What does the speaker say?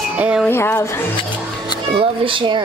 And we have a lovely chair.